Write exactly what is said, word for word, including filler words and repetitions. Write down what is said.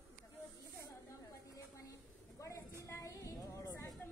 त्यो दम्पतिले पनि गणेशजीलाई।